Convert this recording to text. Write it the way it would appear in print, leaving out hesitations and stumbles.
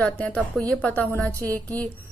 जाते हैं तो आपको ये पता होना चाहिए कि।